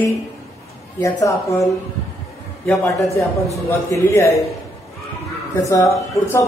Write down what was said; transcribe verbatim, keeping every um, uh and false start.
याचा आपण या पाठाची आपण सुरुवात केलेली आहे. त्याचा पुढचा.